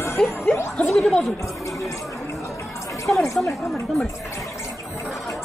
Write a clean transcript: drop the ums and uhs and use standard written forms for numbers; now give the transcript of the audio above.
え、初めてバージョン。頑張れ、頑張れ、頑張れ、頑張れ。